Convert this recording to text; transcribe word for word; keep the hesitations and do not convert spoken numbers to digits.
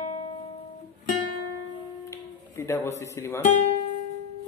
Pindah posisi lima.